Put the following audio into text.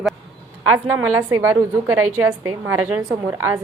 आज ना मला सेवा रुजू करायची असते महाराजांसमोर आज.